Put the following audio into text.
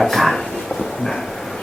การนะ